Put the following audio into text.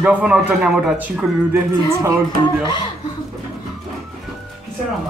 Microfono, torniamo tra 5 minuti e iniziamo il video. Chi sarà?